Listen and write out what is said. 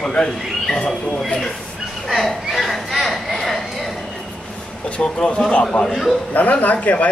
છોકરો શું ના પાડે? ના ના, ના કહેવાય.